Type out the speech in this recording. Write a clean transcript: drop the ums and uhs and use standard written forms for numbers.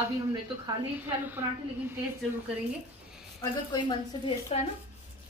अभी हमने तो खा लिए थे आलू पराठे, लेकिन टेस्ट जरूर करेंगे। अगर कोई मन से भेजता है ना।